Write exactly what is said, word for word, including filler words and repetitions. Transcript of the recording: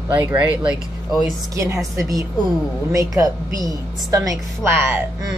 Like, right? Like, always skin has to be, ooh, makeup beat, stomach flat. Mm.